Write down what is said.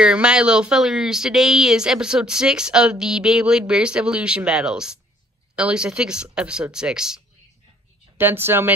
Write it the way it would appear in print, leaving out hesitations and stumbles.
My little fellers, today is episode 6 of the Beyblade Burst Evolution Battles. At least I think it's episode 6. Done so many.